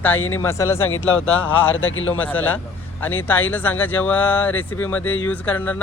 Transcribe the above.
ताईने मसाला सांगितला होता, हा अर्धा किलो मसाला. आणि ताईला सांगा, जेव्हा रेसिपीमध्ये यूज करणार ना.